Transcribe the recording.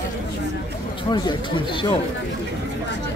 I'm trying to get a clean shot.